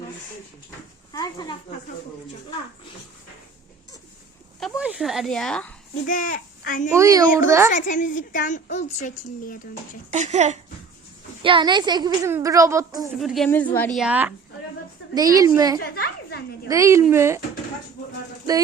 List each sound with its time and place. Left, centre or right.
1.1 s a sound: centre
4.6 s a woman's voice: centre
6.1 s speech: left
6.9 s speech: centre
7.7 s a woman's voice: left
10.1 s speech: right
13.1 s a woman's voice: centre
15.8 s a woman's voice: left
16.6 s speech: centre